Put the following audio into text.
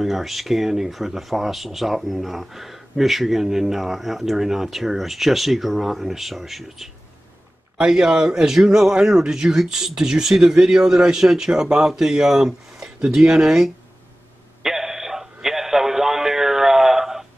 Our scanning for the fossils out in Michigan and they're in Ontario. It's Jesse Garant and Associates. As you know, I don't know. Did you see the video that I sent you about the DNA? Yes, I was on their.